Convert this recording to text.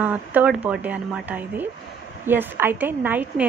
Third birthday అనమాట ఇది. Yes, అయితే నైట్ నేను.